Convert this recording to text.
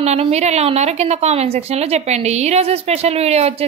ఉన్నాను. మీరు ఎలా ఉన్నారు కింద కామెంట్ సెక్షన్లో చెప్పండి. ఈ రోజు స్పెషల్ వీడియో వచ్చేసి